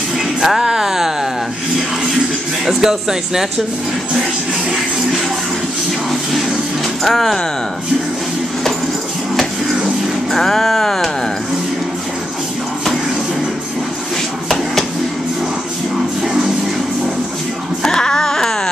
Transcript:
Ah. Let's go, Saint Snatcher. Ah. Ah. Ah.